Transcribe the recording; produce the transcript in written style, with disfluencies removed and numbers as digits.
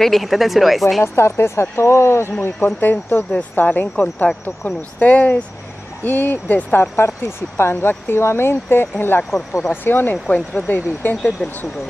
Dirigentes del Suroeste. Buenas tardes a todos, muy contentos de estar en contacto con ustedes y de estar participando activamente en la Corporación Encuentros de Dirigentes del Suroeste.